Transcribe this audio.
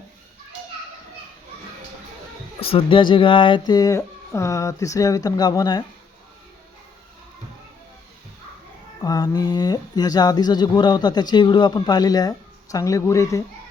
सध्या जे गाय आहे ते तिसऱ्या वेतन गाभण आहे आणि याच्या आधीचा जे गोरा होता त्याचे व्हिडिओ आपण पाहिलेले आहे. चांगले गोरे ते.